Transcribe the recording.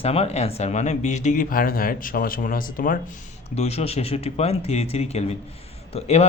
আমার অ্যান্সার, মানে 20 degree Fahrenheit সমান সমান হচ্ছে তোমার 266.33 কেলভিন। তো এবার।